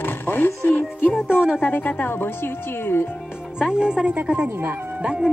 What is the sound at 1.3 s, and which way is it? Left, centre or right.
Speech, centre.